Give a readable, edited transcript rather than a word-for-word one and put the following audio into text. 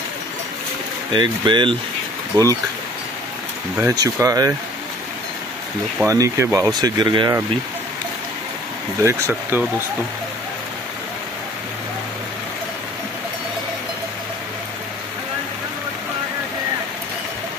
एक bell bulk बह चुका है जो पानी के बहाव से गिर गया अभी, देख सकते हो दोस्तों।